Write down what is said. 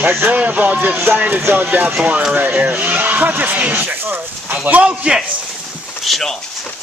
Agreeable just signed his own death warrant right here. Cut this music. Locust! Sean.